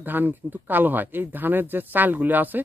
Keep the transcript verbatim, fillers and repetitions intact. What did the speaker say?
ধান কিন্তু কালো হয়। এই ধানের যে চালগুলো আছে।